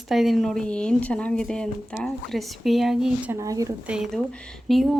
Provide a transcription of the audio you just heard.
ಇದ್ದೀನಿ ನೋಡಿ ಏನು ಚೆನ್ನಾಗಿದೆ ಅಂತ, ಕ್ರಿಸ್ಪಿಯಾಗಿ ಚೆನ್ನಾಗಿರುತ್ತೆ ಇದು. ನೀವು.